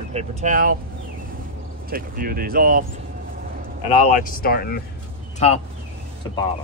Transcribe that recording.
Paper towel, take a few of these off, and I like starting top to bottom.